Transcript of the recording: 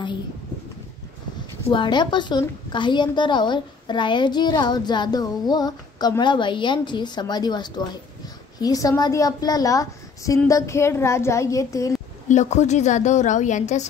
नाही. वाड्यापासून काही अंतरावर रायाजीराव जाधव व कमळाबाई यांची समाधी वास्तू आहे. ही समाधी आपल्याला सिंदखेड राजा येथील लखुजी जाधवराव यांच्या.